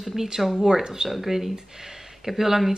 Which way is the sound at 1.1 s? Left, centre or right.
Centre.